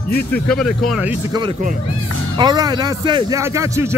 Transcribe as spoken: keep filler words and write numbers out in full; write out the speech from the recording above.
You two cover the corner. You two cover the corner. All right, that's it. Yeah, I got you.